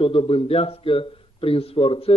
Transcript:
O dobândească prin sforțări.